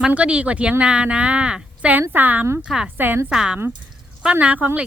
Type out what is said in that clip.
มันก็ดีกว่าเถียงนานะ130,000ค่ะ130,000ความหนาของเหล็ก